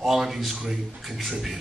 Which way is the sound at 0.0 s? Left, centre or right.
Centre.